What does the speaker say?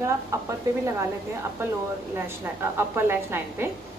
अगर आप अपर पे भी लगा लेते हैं, upper lower lash line, upper lash line पे।